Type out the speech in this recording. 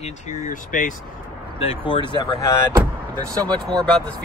Interior space the Accord has ever had. There's so much more about this.